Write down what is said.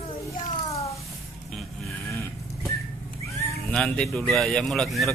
Nanti dulu ayahmu lagi.